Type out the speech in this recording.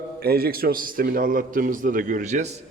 Enjeksiyon sistemini anlattığımızda da göreceğiz.